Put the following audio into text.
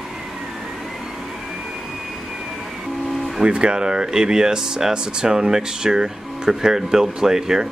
We've got our ABS acetone mixture prepared build plate here.